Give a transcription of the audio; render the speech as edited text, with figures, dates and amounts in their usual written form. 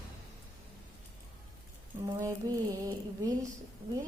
Maybe wheels.